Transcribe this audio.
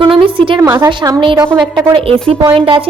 Economy সিটের মাথার সামনে এরকম একটা করে এসি পয়েন্ট আছে।